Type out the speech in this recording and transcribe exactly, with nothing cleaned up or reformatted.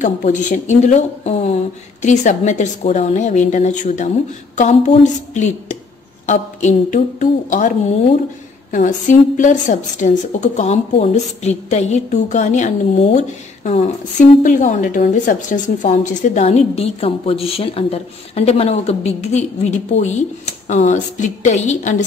Composition ఇందులో three sub methods కూడా ఉన్నాయి, అవి ఏంటన్నా చూద్దాము. Compound split up into two or more simpler substance. ఒక కాంపౌండ్ స్ప్లిట్ అయ్యి టూ కానీ అండ్ మోర్ సింపుల్గా ఉండేటువంటి సబ్స్టెన్స్ని ఫామ్ చేస్తే దాన్ని డీకంపోజిషన్ అంటారు. అంటే మనం ఒక బిగ్ది విడిపోయి స్ప్లిట్ అయ్యి అండ్.